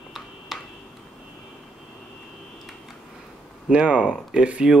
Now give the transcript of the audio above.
Now, if you